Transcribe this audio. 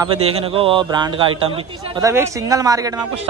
यहाँ पे देखने को और ब्रांड का आइटम भी, मतलब एक सिंगल मार्केट में आपको।